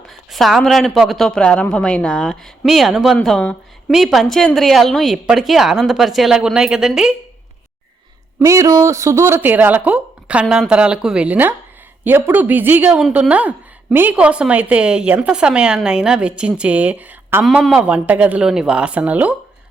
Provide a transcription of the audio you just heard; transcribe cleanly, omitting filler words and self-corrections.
సామ్రాణి పొగతో ప్రారంభమైన మీ అనుబంధం మీ పంచేంద్రియాలను ఇప్పటికీ ఆనందపరిచేలాగా ఉన్నాయి కదండి. మీరు సుదూర తీరాలకు, ఖండాంతరాలకు వెళ్ళినా, ఎప్పుడూ బిజీగా ఉంటున్నా మీకోసమైతే ఎంత సమయాన్నైనా వెచ్చించే అమ్మమ్మ వంటగదిలోని వాసనలు,